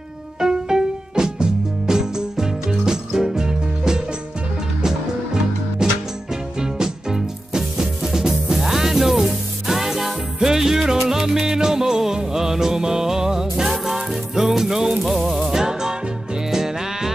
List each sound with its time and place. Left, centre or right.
0.4 s music: centre
15.5 s music: centre